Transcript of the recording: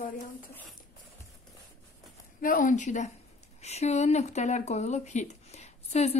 Variantı. Və 12-də Ş nöqtələr qoyulub hit. Sözün.